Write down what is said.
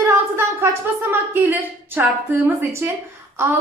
6'dan kaç basamak gelir? Çarptığımız için.